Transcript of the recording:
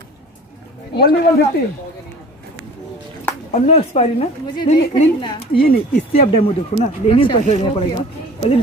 Only 150 और no expiry ना। मुझे नहीं खरीदना। ये नहीं, इससे आप डेमो देखो ना, लेनी पैसा देना पड़ेगा। पहले।